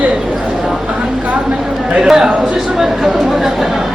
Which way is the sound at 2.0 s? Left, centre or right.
Right.